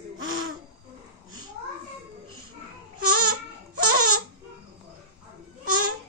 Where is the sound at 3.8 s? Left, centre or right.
Right.